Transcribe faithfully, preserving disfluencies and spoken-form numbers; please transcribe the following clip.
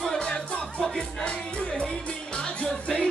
That's my fucking name. You can hate me, I just say.